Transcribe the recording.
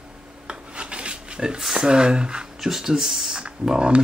It's just as well, I'm